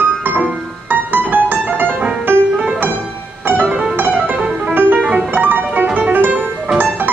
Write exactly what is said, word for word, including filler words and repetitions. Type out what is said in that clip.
(no speech)